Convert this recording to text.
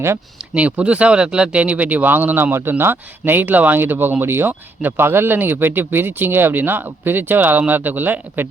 நீங்கள் புதுசாக ஒரு இடத்துல தேனி பெட்டி வாங்கணுன்னா மட்டும்தான் நைட்டில் வாங்கிட்டு போக முடியும். இந்த பகலில் நீங்கள் பெட்டி பிரிச்சிங்க அப்படின்னா பிரித்த ஒரு அரை மணி நேரத்துக்குள்ளே பெட்டி.